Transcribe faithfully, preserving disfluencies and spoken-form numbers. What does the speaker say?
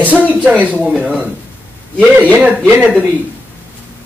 개성 입장에서 보면은 얘, 얘네, 얘네들이.